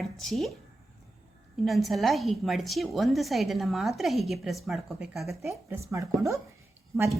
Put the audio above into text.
ಮಡಚಿ ಇನ್ನೊಂದು ಸಲ ಹೀಗೆ ಮಡಚಿ ಒಂದು ಸೈಡನ್ನು ಮಾತ್ರ ಹೀಗೆ ಪ್ರೆಸ್ ಮಾಡ್ಕೋಬೇಕಾಗತ್ತೆ. ಪ್ರೆಸ್ ಮಾಡಿಕೊಂಡು ಮತ್ತೆ.